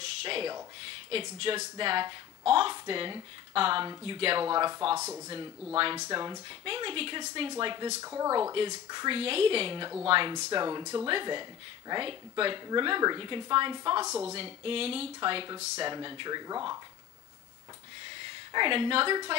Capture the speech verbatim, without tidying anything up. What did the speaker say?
Shale. It's just that often um, you get a lot of fossils in limestones, mainly because things like this coral is creating limestone to live in, right? But remember, you can find fossils in any type of sedimentary rock. All right, another type